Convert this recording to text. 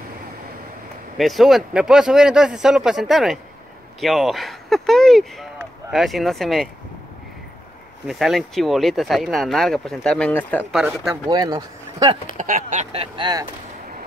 Me suben, ¿me puedo subir entonces solo para sentarme? ¿Qué? A ver si no se me salen chibolitas ahí en la nalga por sentarme en esta aparato tan bueno.